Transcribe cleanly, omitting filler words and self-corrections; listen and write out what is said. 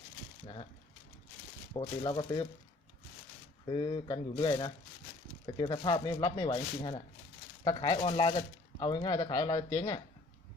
นะฮะ ปกติเราก็ซื้อกันอยู่เรื่อยนะ แต่เจอสภาพนี้รับไม่ไหวจริงๆฮะเนี่ย ถ้าขายออนไลน์ก็เอาง่ายๆถ้าขายออนไลน์เจ๊งอ่ะ